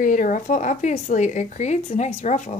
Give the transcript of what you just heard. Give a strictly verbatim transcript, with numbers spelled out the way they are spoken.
Create a ruffle. Obviously, it creates a nice ruffle.